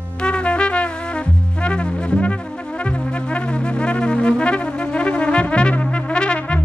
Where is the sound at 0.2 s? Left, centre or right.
Left.